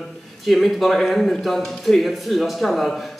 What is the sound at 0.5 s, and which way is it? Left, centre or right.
Speech, centre.